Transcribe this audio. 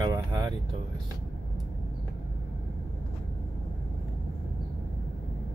Trabajar y todo eso.